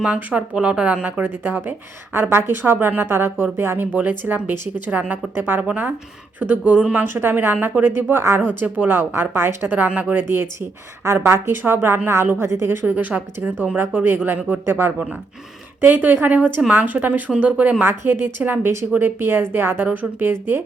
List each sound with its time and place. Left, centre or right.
0.0 s speech: right
4.9 s speech: right
8.1 s a woman's voice: right
8.4 s speech: right
9.6 s speech: right
11.0 s a woman's voice: right
12.5 s a woman's voice: right
12.8 s speech: right